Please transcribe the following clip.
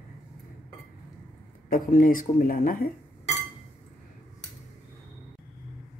तक हमने इसको मिलाना है।